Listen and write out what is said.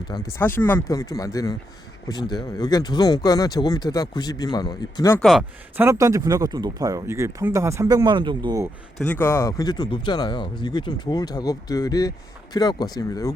한 40만 평이 좀 안 되는 곳인데요. 여기 한 조성 원가는 제곱미터당 92만 원. 이 분양가, 산업단지 분양가 좀 높아요. 이게 평당 한 300만 원 정도 되니까 굉장히 좀 높잖아요. 그래서 이게 좀 좋은 작업들이 필요할 것 같습니다.